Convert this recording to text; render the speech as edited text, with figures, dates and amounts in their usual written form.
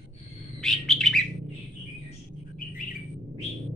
(no speech)